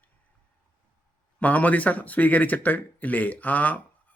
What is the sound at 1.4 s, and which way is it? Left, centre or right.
Speech, left.